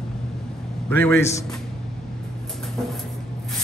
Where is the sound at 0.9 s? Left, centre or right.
Centre.